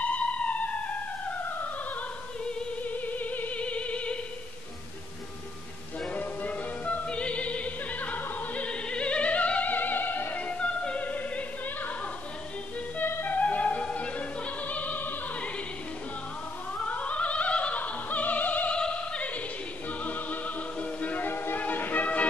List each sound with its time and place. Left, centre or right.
0.0 s theremin: left
1.5 s opera: left
2.8 s music: left
6.1 s music: left
10.4 s opera: centre
12.9 s music: left
13.4 s opera: left
16.8 s opera: left
19.9 s music: left